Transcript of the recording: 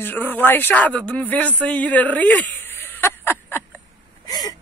Relaxado de me ver sair a rir.